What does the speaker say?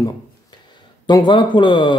Donc voilà pour le.